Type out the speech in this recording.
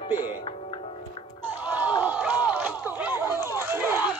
Beer.